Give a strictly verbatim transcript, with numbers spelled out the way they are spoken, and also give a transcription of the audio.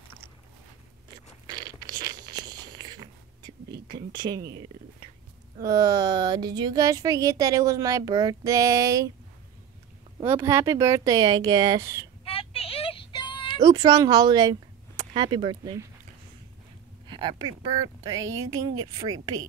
To be continued. Uh, did you guys forget that it was my birthday? Well, happy birthday, I guess. Happy Easter! Oops, wrong holiday. Happy birthday. Happy birthday. You can get free pizza.